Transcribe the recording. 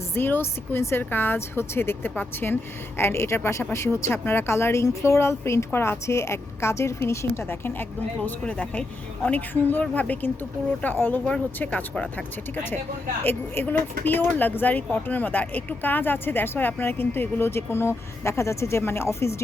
Zero সিকোয়েন্সের কাজ হচ্ছে দেখতে পাচ্ছেন। অ্যান্ড এটার পাশাপাশি হচ্ছে আপনারা colouring floral print করা আছে। এক কাজের ফিনিশিংটা দেখেন, একদম ক্লোজ করে দেখাই, অনেক সুন্দরভাবে কিন্তু পুরোটা অল ওভার হচ্ছে কাজ করা থাকছে, ঠিক আছে? এগুলো পিওর লাক্সারি কটনের মধ্যে, আর একটু কাজ আছে, that's why আপনারা কিন্তু এগুলো যে কোনো দেখা যাচ্ছে যে মানে অফিস।